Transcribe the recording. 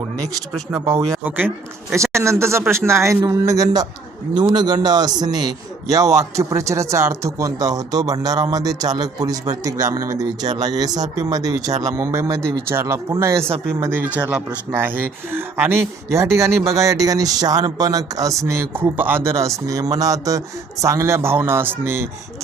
Next प्रश्न पाहूया. Okay, याच्यानंतरचा प्रश्न आहे, न्यूनगंड असणे या वाक्यप्रचाराचा अर्थ कोणता होतो? भंडारामध्ये चालक पोलीस भरती ग्रामीणमध्ये विचारला, SRPमध्ये विचारला, मुंबईमध्ये विचारला, पुन्हा SRPमध्ये विचारला प्रश्न आहे. आणि या ठिकाणी बघा, या ठिकाणी शहाणपण असणे, खूप आदर असणे, मनात चांगल्या भावना असणे.